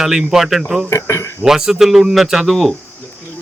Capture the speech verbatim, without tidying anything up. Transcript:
చాలా ఇంపార్టెంట్. వసతులు ఉన్న చదువు.